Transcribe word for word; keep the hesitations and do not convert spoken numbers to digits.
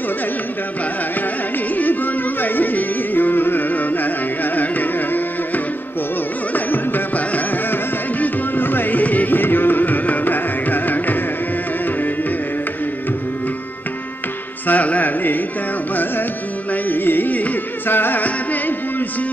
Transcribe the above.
కోదండపాణి కొలువైయున్నాడే కోదండపాణి కొలువైయున్నాడే. సలలిత మధులై సారే.